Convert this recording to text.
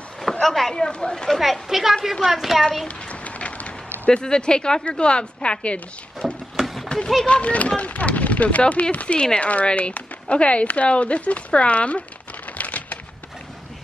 Okay. Okay, take off your gloves, Gabby. This is a take off your gloves package. It's a take off your gloves package. So Sophie has seen it already. Okay, so this is from